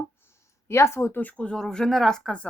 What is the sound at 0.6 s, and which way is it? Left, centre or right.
Speech, left.